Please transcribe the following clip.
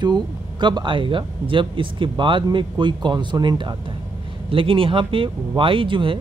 कब आएगा? जब इसके बाद में कोई कॉन्सोनेंट आता है। लेकिन यहाँ पे Y जो है।